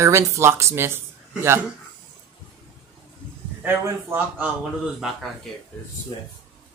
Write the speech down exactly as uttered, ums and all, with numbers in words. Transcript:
Erwin Flocksmith. Yeah. Erwin Flock, uh, one of those background characters, Smith.